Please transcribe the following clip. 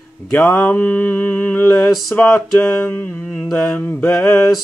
Gamle svarten den bästa.